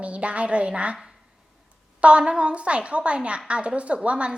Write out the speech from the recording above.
นี้ได้เลยนะ ตอนน้องๆใส่เข้าไปเนี่ยอาจจะรู้สึกว่ามัน